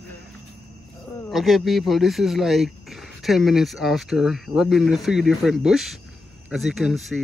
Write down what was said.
Okay, people, this is like 10 minutes after rubbing the three different bush. As you can see,